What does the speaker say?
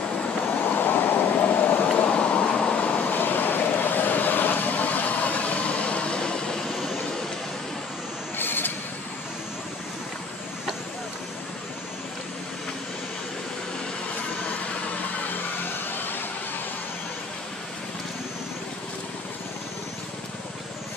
(no speech)